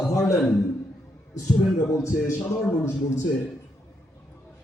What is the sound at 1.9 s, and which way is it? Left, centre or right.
Speech, left.